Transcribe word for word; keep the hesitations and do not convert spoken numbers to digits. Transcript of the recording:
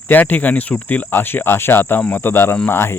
त्या ठिकाणी सुटतील अशी आशा आता मतदारांना आहे.